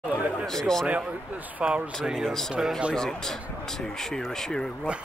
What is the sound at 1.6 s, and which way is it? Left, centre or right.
Speech, centre.